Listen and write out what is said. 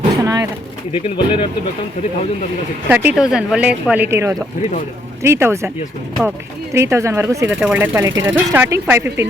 ಚೆನ್ನಾಗಿದೆ. ಇದಕ್ಕಿಂತ ಒಳ್ಳೆ ರೇಟ್ ಬೇಕಂದ್ರೆ 30,000 ತನಕ ಸಿಗ್ತದೆ. 30,000 ಒಳ್ಳೆ ಕ್ವಾಲಿಟಿ ಇರೋದು. 3000. 3000. Yes ma'am. Okay, 3000ವರೆಗೂ ಸಿಗುತ್ತೆ ಒಳ್ಳೆ ಕ್ವಾಲಿಟಿ ಇರೋದು. ಸ್ಟಾರ್ಟಿಂಗ್ 550.